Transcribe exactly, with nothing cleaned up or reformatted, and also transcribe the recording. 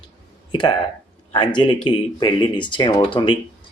ఇక అంజలికి పెళ్లి నిశ్చయం అవుతుంది.